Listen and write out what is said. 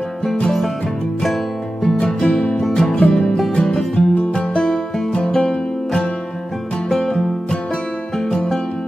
(no speech)